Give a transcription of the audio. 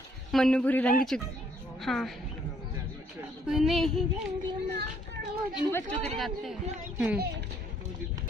मन्नू पूरी रंग चुकी। हाँ, अपने ही रंग में इन बच्चों के लगाते हैं।